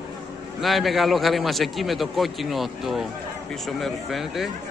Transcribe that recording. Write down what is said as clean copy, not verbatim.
Να η Μεγαλόχαρη μας εκεί με το κόκκινο το πίσω μέρος φαίνεται.